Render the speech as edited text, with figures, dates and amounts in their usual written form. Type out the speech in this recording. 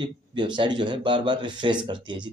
Website जो है बार बार refresh करती है।